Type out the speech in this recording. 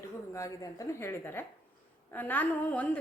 ಹಿಂಗಾಗಿದೆ ಅಂತಲೂ ಹೇಳಿದ್ದಾರೆ. ನಾನು ಒಂದು.